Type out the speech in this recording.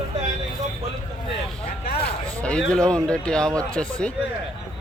సైజులో ఉండేటి ఆవు వచ్చేసి.